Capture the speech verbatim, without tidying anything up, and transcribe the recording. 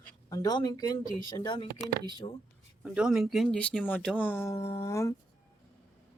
Ang daming candies, ang daming candies, oh. Ang daming candies ni Madam.